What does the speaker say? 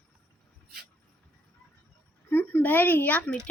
Very yummy.